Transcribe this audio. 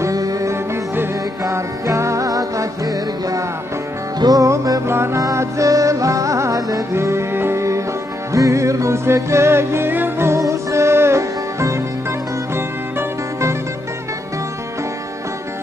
Γέμιζε καρφιά τα χέρια, το Μευλανά τζελαλεδί. Γυρνούσε και γυρνούσε.